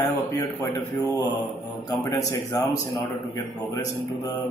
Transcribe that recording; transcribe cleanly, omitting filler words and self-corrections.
I have appeared quite a few competency exams in order to get progress into the